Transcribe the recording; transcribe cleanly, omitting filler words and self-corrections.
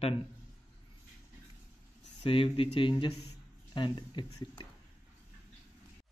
Done. Save the changes and exit.